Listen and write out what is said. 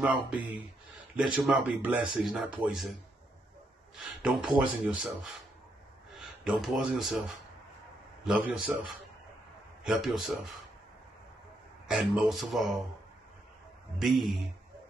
Let your mouth be blessings, not poison. Don't poison yourself. Don't poison yourself. Love yourself. Help yourself. And most of all, be